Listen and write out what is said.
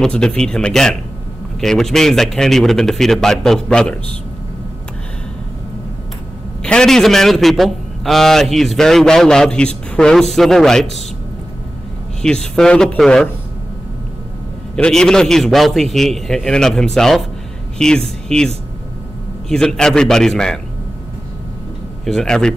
To defeat him again, okay, which means that Kennedy would have been defeated by both brothers. Kennedy is a man of the people. He's very well loved. He's pro-civil rights. He's for the poor. You know, even though he's wealthy, he in and of himself, he's an everybody's man. He's an every